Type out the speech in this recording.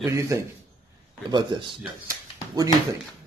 What do you think about this? Yes. What do you think?